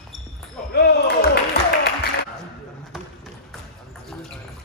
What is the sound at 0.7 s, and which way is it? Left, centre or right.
Basketball bounce, left.